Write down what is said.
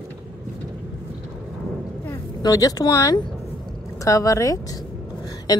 No, just one. Cover it. And